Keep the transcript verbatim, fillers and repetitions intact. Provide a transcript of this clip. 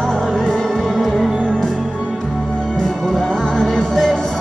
Per volare verso.